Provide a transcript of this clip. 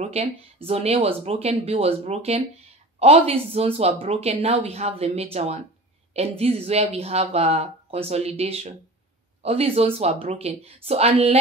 Broken. Zone A was broken, B was broken. All these zones were broken. Now we have the major one. And this is where we have a consolidation. All these zones were broken. So unless